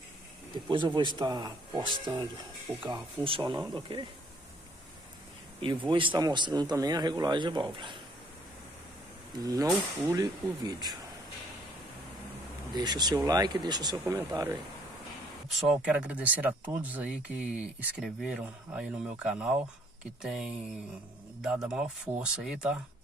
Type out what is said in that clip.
Depois eu vou estar postando o carro funcionando, ok? E vou estar mostrando também a regulagem de válvula. Não pule o vídeo. Deixa o seu like, deixa o seu comentário aí. Pessoal, quero agradecer a todos aí que inscreveram aí no meu canal, que tem dado a maior força aí, tá?